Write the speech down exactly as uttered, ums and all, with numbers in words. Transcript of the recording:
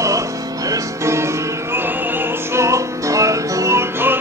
E sto illuso al tuo.